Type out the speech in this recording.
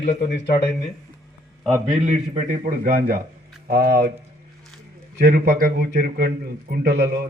బీర్లతో start అయింది. ఆ బీర్లు ఇడిచిపెట్టి ఇప్పుడు గాంజా, ఆ చెరు పక్కకు చెరు కుంటలలో.